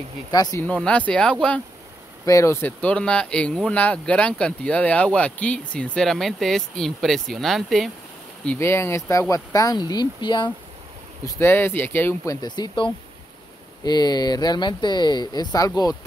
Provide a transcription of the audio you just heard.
Que casi no nace agua, pero se torna en una gran cantidad de agua aquí. Sinceramente es impresionante. Y vean esta agua tan limpia ustedes, y aquí hay un puentecito. Realmente es algo